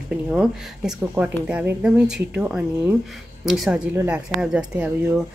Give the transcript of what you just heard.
पनि हो। यसको कटिङ त अब एकदमै छिटो अनि सजिलो लाग्छ। अब जस्तै अब यो।